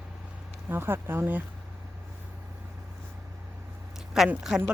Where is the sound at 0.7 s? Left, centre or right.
Right.